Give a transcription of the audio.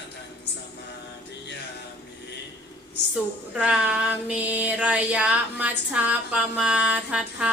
Samādiyāmi. Surāmerayamajjapamādaṭṭhānā